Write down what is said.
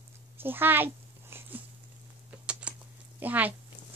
Say hi. Say hi.